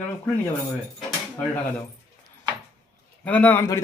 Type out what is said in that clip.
খুলে নিয়ে যাবো এরকমভাবে। টাকা দাও। না না, আমি ধরি।